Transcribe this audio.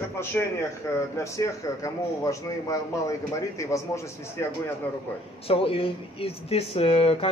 Отношениях для всех, кому важны малые габариты и возможность вести огонь одной рукой. So is this kind